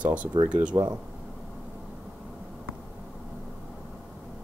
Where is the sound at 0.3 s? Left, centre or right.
Right.